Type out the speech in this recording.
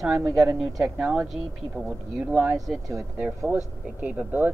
Time we got a new technology, people would utilize it to their fullest capability.